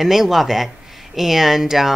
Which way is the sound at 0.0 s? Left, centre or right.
Centre.